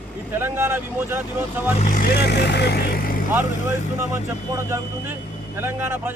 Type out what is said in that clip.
ఈ తెలంగాణ విమోచన దినోత్సవానికి వేరే పేర్లు పెట్టి వారు నిర్వహిస్తున్నామని చెప్పుకోవడం జరుగుతుంది. తెలంగాణ ప్రజ.